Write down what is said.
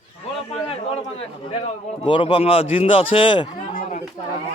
বড় পাঙ্গা জিন্দা আছে।